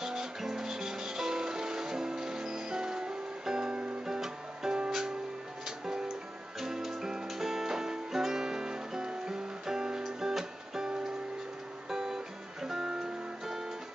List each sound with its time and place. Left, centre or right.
0.0 s music: centre
4.0 s music: centre